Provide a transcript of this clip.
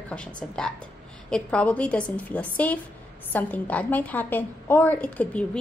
Repercussions of that. It probably doesn't feel safe, something bad might happen, or it could be